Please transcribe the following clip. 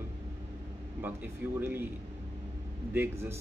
But if you really dig this.